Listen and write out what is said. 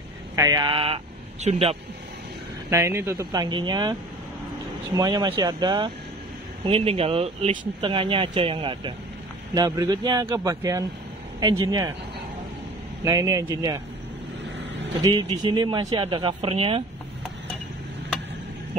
Kayak Zündapp. Nah, ini tutup tangkinya, semuanya masih ada. Mungkin tinggal list tengahnya aja yang nggak ada. Nah, berikutnya ke bagian engine-nya. Nah, ini engine-nya. Jadi di sini masih ada covernya.